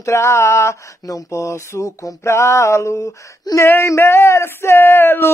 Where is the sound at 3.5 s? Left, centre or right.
Left.